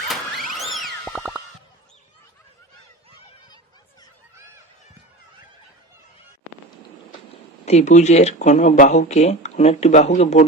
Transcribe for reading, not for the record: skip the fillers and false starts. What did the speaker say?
ত্রিভুজের কোনো একটি বাহুকে।